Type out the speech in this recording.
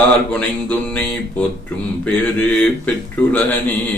புனைந்துன்னை போற்றும் பேறு பெற்றுளனே.